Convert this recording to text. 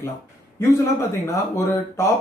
யூஸ்வலாக பார்த்தீங்கன்னா ஒரு டாப்